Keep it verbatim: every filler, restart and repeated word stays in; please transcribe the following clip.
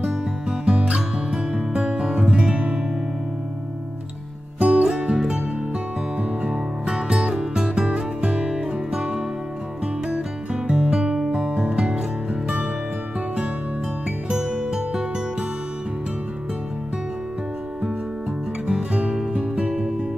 (no speech)